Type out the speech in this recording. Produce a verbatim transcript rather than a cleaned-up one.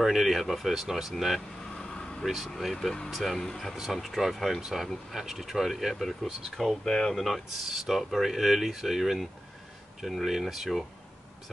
Very nearly had my first night in there recently, but um, had the time to drive home, so I haven't actually tried it yet. But of course it's cold now and the nights start very early, so you're in generally, unless you're